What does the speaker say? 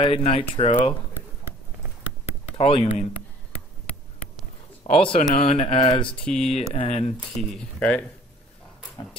Trinitrotoluene, also known as TNT, right? I'm